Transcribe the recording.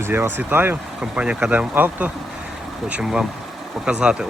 Я вас вітаю, компанія КДМ Авто. Хочемо вам показати.